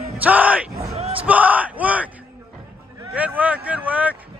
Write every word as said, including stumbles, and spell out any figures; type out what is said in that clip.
Tight! Spot! Work! Good work, good work.